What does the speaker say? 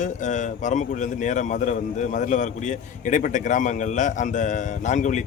பரமக்குடியிலேருந்து நேராக மதுரை வந்து மதுரையில் வரக்கூடிய இடைப்பட்ட கிராமங்களில் அந்த 4 வழி.